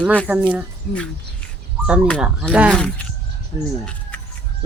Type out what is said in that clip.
มาซ้ำนี่ละ ซ้ำนี่ละขันน้ำมนต์ซ้ำนี่ละ